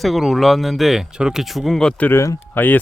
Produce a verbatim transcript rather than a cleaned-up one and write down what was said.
색으로 올라왔는데 저렇게 죽은 것들은 아예.